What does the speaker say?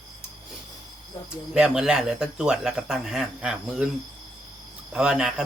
แล้วเหมือนแล้วเหลือแต่จวดแล้วก็ตั้งฮ้านค่ะ มื้ออื่นภาวนา